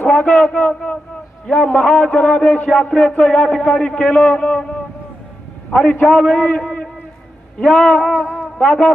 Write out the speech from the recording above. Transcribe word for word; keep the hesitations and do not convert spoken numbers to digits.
स्वागत या महाजनादेश यात्रेचं या ठिकाणी केलं आणि ज्यावेळी या राधा.